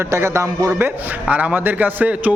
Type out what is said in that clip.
টাকা দাম পড়বে। আর আমাদের কাছে।